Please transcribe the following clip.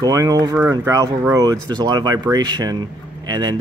Going over on gravel roads, there's a lot of vibration, and then